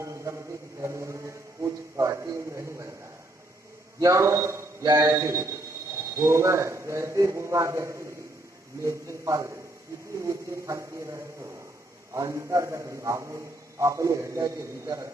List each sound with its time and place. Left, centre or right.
0.0 s mantra: right
4.0 s a man's voice: right
14.4 s a man's voice: right